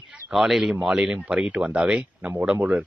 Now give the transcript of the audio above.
காலையிலையும் மாலையிலையும் பருகிட்டு வந்தாவே நம்ம உடம்புல.